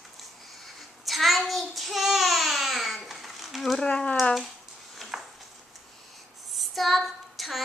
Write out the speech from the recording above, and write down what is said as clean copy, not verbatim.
Tiny can. Ура! Stop.